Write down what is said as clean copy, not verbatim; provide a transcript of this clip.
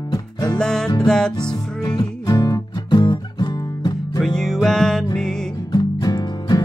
A land that's free for you and me.